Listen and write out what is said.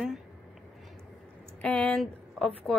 And of course,